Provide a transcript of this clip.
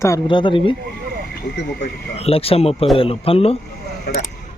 Sir brother, ఇవి 1,30,000. పనులు?